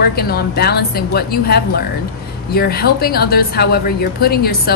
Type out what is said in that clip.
Working on balancing what you have learned. You're helping others, however, you're putting yourself